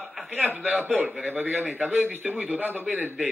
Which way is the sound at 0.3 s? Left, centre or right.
Right.